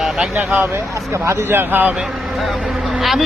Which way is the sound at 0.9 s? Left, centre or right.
Right.